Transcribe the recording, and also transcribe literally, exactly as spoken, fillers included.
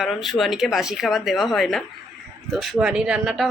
কারণ সুহানিকে বাসি খাবার দেওয়া হয় না, তো সুহানির রান্নাটা।